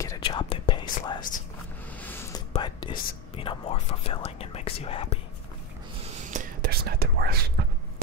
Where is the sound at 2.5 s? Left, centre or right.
Centre.